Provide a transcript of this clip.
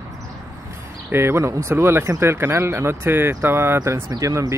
Bueno, un saludo a la gente del canal. Anoche estaba transmitiendo en vivo.